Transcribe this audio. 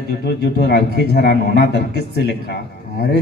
जुटुर जुटुर अरखी झरा नोना दरकिस से लेखा। अरे।